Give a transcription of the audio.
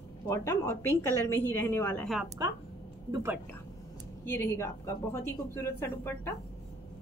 Bottom और pink colour में ही रहने वाला है आपका दुपट्टा। ये रहेगा आपका बहुत ही खूबसूरत सा दुपट्टा।